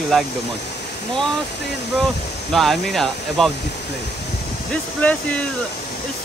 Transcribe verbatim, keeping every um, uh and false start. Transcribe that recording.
You like the most? Most is, bro. No, I mean uh, about this place. This place is it's.